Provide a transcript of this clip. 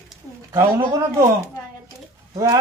खाऊ नको ना तू. सांगते. तू.